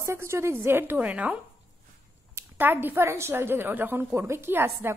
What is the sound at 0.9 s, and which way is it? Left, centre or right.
Speech, centre.